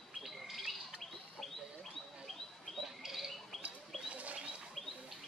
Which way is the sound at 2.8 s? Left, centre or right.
Centre.